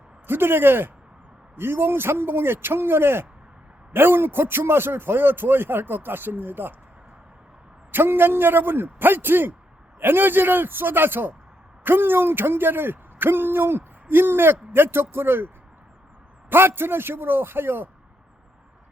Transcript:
그들에게 2030의 청년의 매운 고추 맛을 보여주어야 할 것 같습니다. 청년 여러분, 파이팅! 에너지를 쏟아서 금융 경제를, 금융 인맥 네트워크를 파트너십으로 하여.